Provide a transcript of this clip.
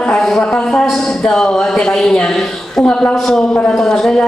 As rapazas de Baíña. Un aplauso para todas elas.